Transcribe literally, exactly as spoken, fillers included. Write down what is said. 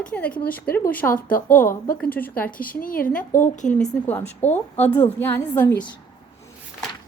Makinedeki bulaşıkları boşalttı. O. Bakın çocuklar, kişinin yerine o kelimesini kullanmış. O adıl yani zamir.